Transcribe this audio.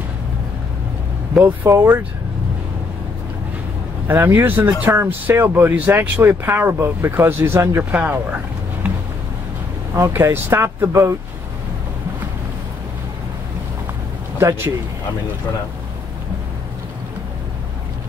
Both forward. And I'm using the term sailboat. He's actually a powerboat because he's under power. Okay, stop the boat, Dutchy. I'm in neutral now.